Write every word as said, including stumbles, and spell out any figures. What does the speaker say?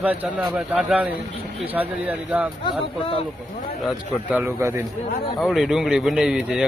ભાઈ ચન્નાભાઈ ટાઢાણી, સુકી સાજડિયારી ગામ, રાજકોટ તાલુકો. રાજકોટ તાલુકાથી આવડી ડુંગળી બનાવી છે.